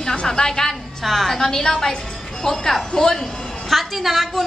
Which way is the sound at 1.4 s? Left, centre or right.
Centre.